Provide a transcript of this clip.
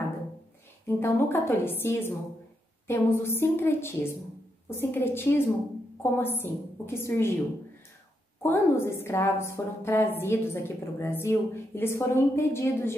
Então, no catolicismo, temos o sincretismo. O sincretismo, como assim? O que surgiu? Quando os escravos foram trazidos aqui para o Brasil, eles foram impedidos de